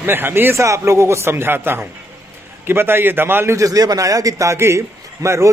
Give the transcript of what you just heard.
मैं हमेशा आप लोगों को समझाता हूं कि बताइए, धमाल न्यूज इसलिए बनाया कि ताकि मैं रोज।